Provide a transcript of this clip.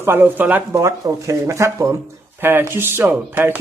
ฟาโลซอรัสบอสโอเคนะครับผมแพคิโซแพ